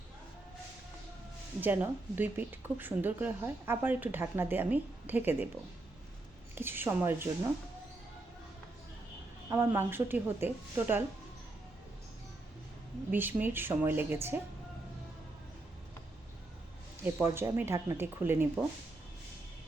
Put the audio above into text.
যেন দুই পিঠ খুব সুন্দর করে হয়। আবার একটু ঢাকনা দিয়ে আমি ঢেকে দেব কিছু সময়ের জন্য। আমার মাংসটি হতে টোটাল 20 মিনিট সময় লেগেছে। এ পর্যায়ে আমি ঢাকনাটি খুলে নিব।